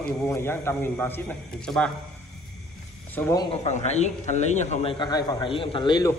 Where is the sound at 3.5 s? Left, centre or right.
Left.